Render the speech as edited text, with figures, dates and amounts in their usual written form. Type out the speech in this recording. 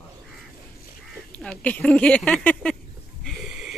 Oke, nggih.